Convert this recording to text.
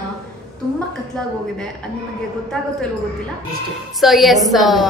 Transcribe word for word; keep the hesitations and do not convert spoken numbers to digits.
ತುಂಬ ಕತ್ಲಾಗಿ ಹೋಗಿದೆ, ಅದು ನಿಮಗೆ ಗೊತ್ತಾಗುತ್ತೋ ಇಲ್ವೋ ಗೊತ್ತಿಲ್ಲ. So S.